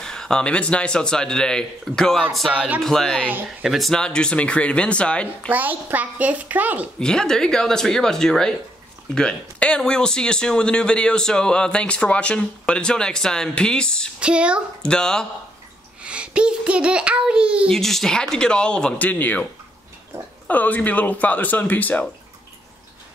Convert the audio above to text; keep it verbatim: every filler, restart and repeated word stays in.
Um, if it's nice outside today, go outside and play. Play. If it's not, do something creative inside. Like practice karate. Yeah, there you go. That's what you're about to do, right? Good. And we will see you soon with a new video, so uh, thanks for watching. But until next time, peace. Two. The. Peace did it outie. You just had to get all of them, didn't you? Oh, that was gonna be a little father-son peace out.